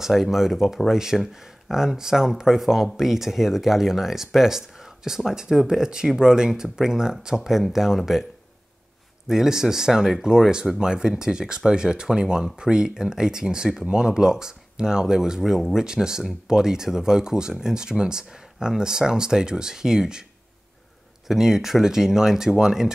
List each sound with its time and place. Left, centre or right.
0.0 s speech: centre
9.3 s speech: centre
21.3 s speech: centre